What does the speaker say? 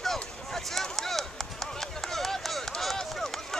Go. That's it. Good. Good, good, good. Let's go. Let's go.